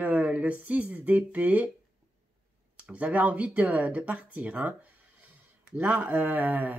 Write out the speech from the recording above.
Le 6 d'épée, vous avez envie de partir. Hein. Là,